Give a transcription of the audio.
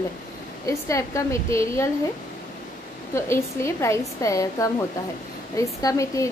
है। इस टाइप का मटेरियल है तो इसलिए प्राइस कम होता है। इसका मटेरियल।